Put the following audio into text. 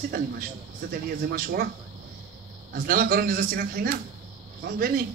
עשית לי משהו, עשית לי איזה משהו רע. אז למה קוראים לזה שנאת חינם? נכון, בני?